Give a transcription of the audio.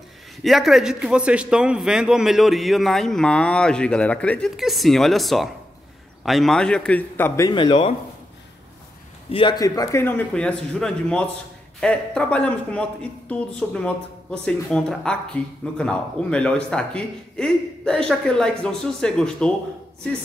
E acredito que vocês estão vendo uma melhoria na imagem, galera. Acredito que sim, olha só. A imagem acredito que tá bem melhor. E aqui, para quem não me conhece, Jurandir Motos, trabalhamos com moto e tudo sobre moto você encontra aqui no canal. O melhor está aqui. E deixa aquele likezão se você gostou. Se